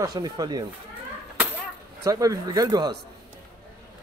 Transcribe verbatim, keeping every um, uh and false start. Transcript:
Darfst du nicht verlieren. Zeig mal, wie viel Geld du hast.